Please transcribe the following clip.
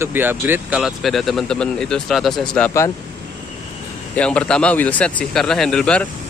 Untuk di-upgrade kalau sepeda teman-teman itu Strattos S8, yang pertama wheelset sih, karena handlebar